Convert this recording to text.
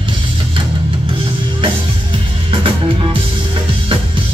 (no speech)